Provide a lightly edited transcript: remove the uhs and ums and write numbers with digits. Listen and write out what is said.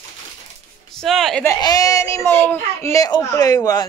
So, are there any more little blue ones?